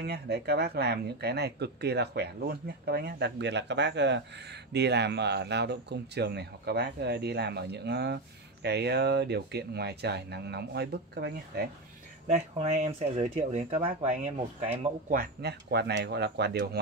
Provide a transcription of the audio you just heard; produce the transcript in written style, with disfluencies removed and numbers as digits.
Nhé. Đấy, các bác làm những cái này cực kỳ là khỏe luôn nhé các bác nhé. Đặc biệt là các bác đi làm ở lao động công trường này, hoặc các bác đi làm ở những cái điều kiện ngoài trời nắng nóng oi bức các bác nhé. Đấy. Đây, hôm nay em sẽ giới thiệu đến các bác và anh em một cái mẫu quạt nhé. Quạt này gọi là quạt điều hòa.